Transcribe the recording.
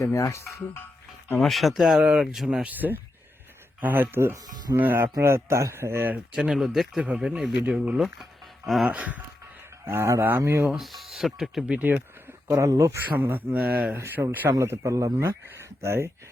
আমি আসছি, আমার সাথে আর একজন আসছে, হয়তো আপনারা তার চ্যানেলও দেখতে পাবেন এই ভিডিওগুলো। আর আমিও ছোট্ট একটা ভিডিও করার লোভ সামলাতে পারলাম না, তাই।